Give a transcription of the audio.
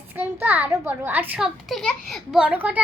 Ice cream তো আরো বড়। আর সব থেকে বড় কথা।